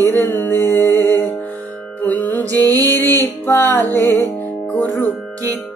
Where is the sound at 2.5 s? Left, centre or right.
Right.